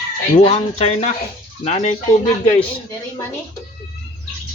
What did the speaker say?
Wuhan, China. Nanay COVID, guys. Diri man eh.